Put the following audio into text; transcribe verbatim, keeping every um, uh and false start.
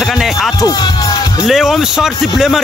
Anay ato. Leo amy sortie bleu.